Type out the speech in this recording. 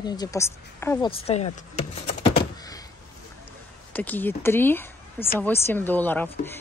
А вот стоят такие три за 8 долларов.